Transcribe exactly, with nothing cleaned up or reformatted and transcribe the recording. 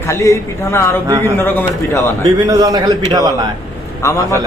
খালি এই পিঠা না, আরো বিভিন্ন রকমের পিঠা বানায়, বিভিন্ন ধরনের খালি পিঠা বানায়। আমার।